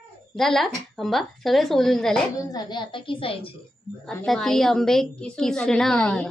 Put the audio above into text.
झाला आंबा सगळे सोलून झाले. सोलून झाले, आता किसायचे. आता ती आंबे किसून झाले की किसणार.